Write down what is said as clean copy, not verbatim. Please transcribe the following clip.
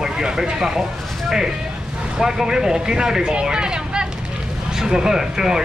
买100块。欸，我讲你5斤还袂5个。四个客人，最后。